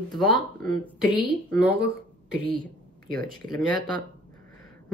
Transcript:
Два, три новых, три, девочки. Для меня это.